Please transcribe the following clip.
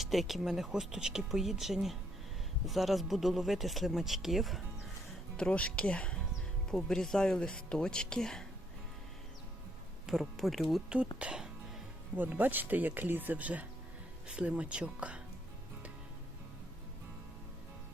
Бачите, які в мене хосточки поїджені. Зараз буду ловити слимачків. Трошки пообрізаю листочки, прополю тут. От бачите, як лізе вже слимачок.